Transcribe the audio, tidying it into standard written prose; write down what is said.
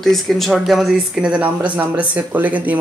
Screenshot দিয়ে আমাদের স্ক্রিনে যে নাম্বার আছে নাম্বারে সেভ করলে কিন্তু।